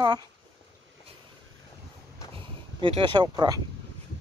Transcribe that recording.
Dito sa okra.